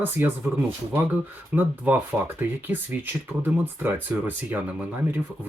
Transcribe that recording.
Я звернув увагу на два факти, які свідчать про демонстрацію росіянами намірів.